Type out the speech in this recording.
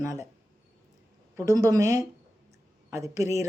குடும்பமே அது பிரிகிற.